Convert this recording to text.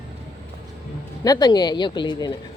နတ်တငယ်ရုပ်ကလေးတွေနဲ့။